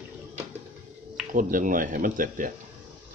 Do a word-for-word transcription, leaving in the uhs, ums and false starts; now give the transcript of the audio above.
คนจักหน่อยให้มันแตกๆ